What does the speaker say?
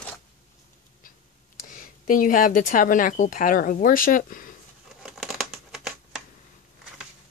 Then you have the Tabernacle Pattern of Worship.